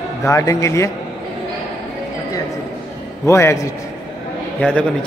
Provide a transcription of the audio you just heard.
Garden के लिए वो है एग्जिट। यहाँ देखो नीचे।